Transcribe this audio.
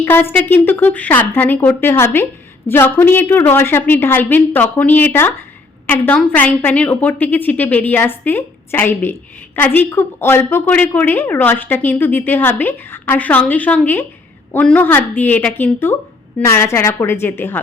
এই কাজটা কিন্তু খুব সাবধানে করতে হবে। যখনই একটু রস আপনি ঢালবেন তখনই এটা একদম ফ্রাইং প্যানের ওপর থেকে ছিটে বেরিয়ে আসতে চাইবে। কাজেই খুব অল্প করে করে রসটা কিন্তু দিতে হবে, আর সঙ্গে সঙ্গে অন্য হাত দিয়ে এটা কিন্তু নাড়াচাড়া করে যেতে হবে।